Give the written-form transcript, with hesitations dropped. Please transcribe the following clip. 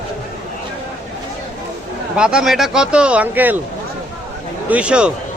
বাদাম এটা কত আঙ্কেল? 200।